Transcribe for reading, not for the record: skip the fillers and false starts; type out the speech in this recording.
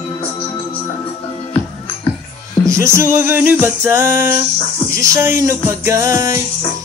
Je suis revenu bâtard, je shine pagaille.